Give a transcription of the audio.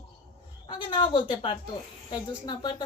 আমাকে নাও বলতে পারতো। তাই জোসনা আপার।